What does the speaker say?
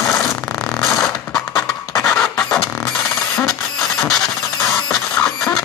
(no speech)